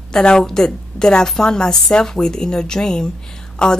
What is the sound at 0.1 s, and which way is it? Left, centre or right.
A woman's voice, centre.